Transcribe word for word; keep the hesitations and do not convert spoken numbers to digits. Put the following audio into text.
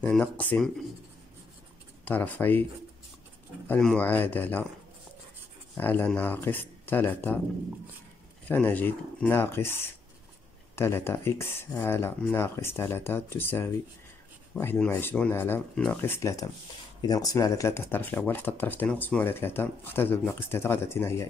نقسم طرفي المعادلة على ناقص ثلاثة، فنجد ناقص ثلاثة إكس على ناقص ثلاثة تساوي واحد وعشرون على ناقص ثلاثة. إذا قسمنا على ثلاثة في الطرف الأول، حتى الطرف الثاني نقسمو على ثلاثة، اختزل بناقص ثلاثة غتعطينا هي.